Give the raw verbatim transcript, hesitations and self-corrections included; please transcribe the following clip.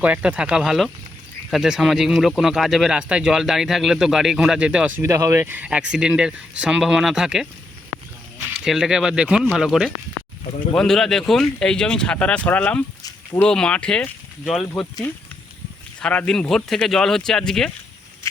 কয়েকটা থাকা ভালো, তাতে সামাজিকমূলক কোনো কাজ হবে। রাস্তায় জল দাঁড়িয়ে থাকলে তো গাড়ি ঘোড়া যেতে অসুবিধা হবে, অ্যাক্সিডেন্টের সম্ভাবনা থাকে। ছেলেটাকে এবার দেখুন ভালো করে। বন্ধুরা দেখুন, এই যে আমি ছাতাটা সরালাম, পুরো মাঠে জল ভর্তি। সারাদিন ভোর থেকে জল হচ্ছে আজকে।